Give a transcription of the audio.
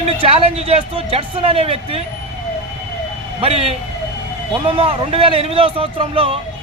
challenge చేస్తూ Judson అనే వ్యక్తి మరి 2008వ సంవత్సరంలో